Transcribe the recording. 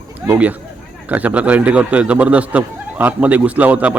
बघूया कशा प्रकारे एंट्री करतोय. जबरदस्त आतमध्ये घुसला होता पण.